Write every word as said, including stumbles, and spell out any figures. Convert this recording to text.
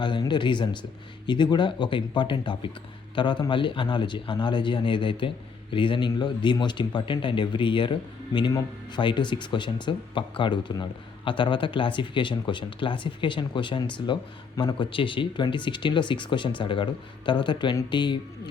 And reasons ఇది కూడా ఒక ఇంపార్టెంట్ టాపిక్. తర్వాత మళ్ళీ అనాలజీ. అనాలజీ అనేది అయితే రీజనింగ్లో the most important and every year minimum five to six questions పక్కా అడుగుతున్నాడు. ఆ తర్వాత classification question. Classification క్వశ్చన్స్లో మనకు వచ్చేసి ట్వంటీ సిక్స్టీన్లో సిక్స్ క్వశ్చన్స్ అడిగాడు. తర్వాత ట్వంటీ.